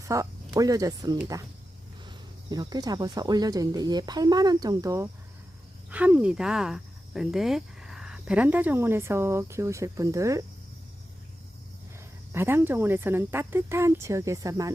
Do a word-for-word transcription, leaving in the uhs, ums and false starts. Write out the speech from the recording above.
올려졌습니다. 이렇게 잡아서 올려져 있는데 얘 팔만 원 정도 합니다. 그런데 베란다 정원에서 키우실 분들, 마당 정원에서는 따뜻한 지역에서만.